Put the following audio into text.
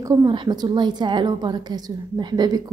عليكم ورحمة الله تعالى وبركاته. مرحبا بكم.